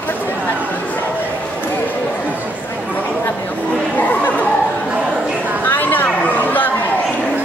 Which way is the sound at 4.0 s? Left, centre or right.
Left.